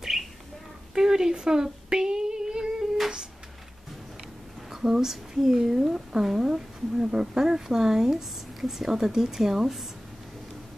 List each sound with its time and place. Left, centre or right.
0.1 s bird: centre
0.9 s female singing: centre
4.6 s speech: centre